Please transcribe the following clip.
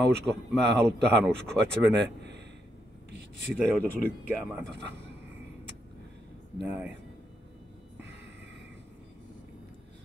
Usko, mä en halua tähän uskoa, että se menee, sitä joutuisi lykkäämään tota. Näin.